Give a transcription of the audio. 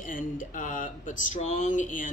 and but strong.